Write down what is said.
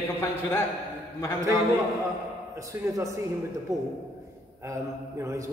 Complaints with that, Muhammad Ali? What, as soon as I see him with the ball, you know, he's